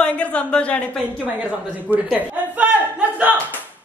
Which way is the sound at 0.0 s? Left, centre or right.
Centre.